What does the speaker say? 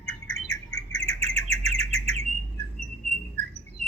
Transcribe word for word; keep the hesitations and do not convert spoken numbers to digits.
(no speech)